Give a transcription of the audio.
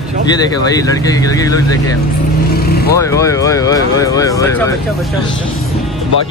ये देखे भाई लड़के लोग देखे। ओए ओए ओए ओए ओए ओए ओए। बच्चा बच्चा बच्चा। बाकी।